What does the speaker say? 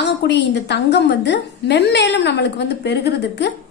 வாங்கக்கூடிய இந்த தங்கம் வந்து மென்மேலும் நம்மளுக்கு வந்து பெருகிறதுக்கு.